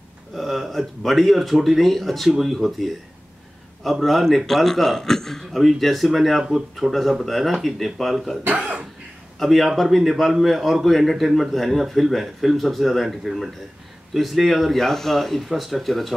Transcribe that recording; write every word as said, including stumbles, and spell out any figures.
बड़ी और छोटी नहीं, अच्छी बुरी होती है। अब रहा नेपाल का, अभी जैसे मैंने आपको छोटा सा बताया ना कि नेपाल का, अभी यहाँ पर भी नेपाल में और कोई एंटरटेनमेंट तो है नहीं ना, फिल्म है, फिल्म सबसे ज़्यादा एंटरटेनमेंट है। तो इसलिए अगर यहाँ का इंफ्रास्ट्रक्चर अच्छा।